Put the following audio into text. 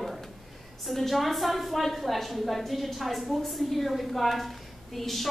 So the Johnstown Flood Collection, we've got digitized books in here, we've got the